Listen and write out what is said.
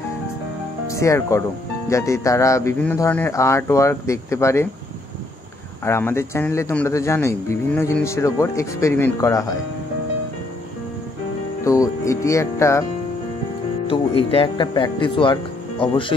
Share করো, যাতে তারা বিভিন্ন ধরনের আর্ট ওয়ার্ক দেখতে পারে। আর আমাদের চ্যানেলে তোমরা তো জানোই বিভিন্ন জিনিসের ওপর এক্সপেরিমেন্ট করা হয়। তো এটা একটা প্র্যাকটিস ওয়ার্ক অবশ্যই।